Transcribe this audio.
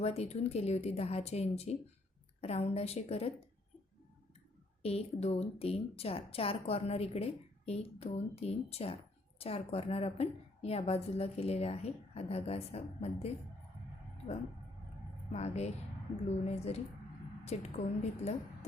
सुरुवात इथून केली होती 10 चेनची. राऊंड असे करत 1 2 3 4, 4 कॉर्नर इकडे, 1 2 3 4, 4 कॉर्नर आपण या बाजूला केलेले आहे. हा धागा असा मध्ये किंवा मागे ग्लूने जरी चिटकवून घेतलं.